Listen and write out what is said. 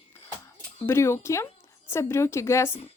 Брюки. Це брюки Guess.